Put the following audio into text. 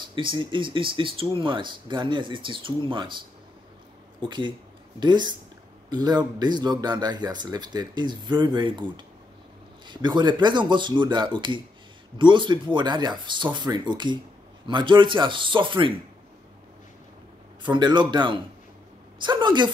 You see, it's too much. Ghanaians, it is too much. Okay, this lockdown that he has lifted is very, very good. Because the president got to know that, okay, those people that they are suffering, okay, majority are suffering from the lockdown. Some don't get.